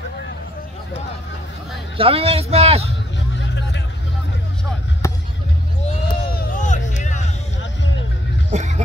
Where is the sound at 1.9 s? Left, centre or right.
Right.